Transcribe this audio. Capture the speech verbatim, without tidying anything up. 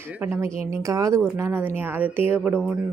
But நமக்கு என்றைக்காவது ஒரு நாள் அது அது தேவைப்படும்னு.